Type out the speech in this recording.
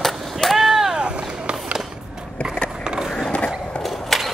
Yeah!